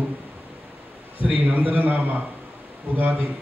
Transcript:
Shri నందననామ Ugadi.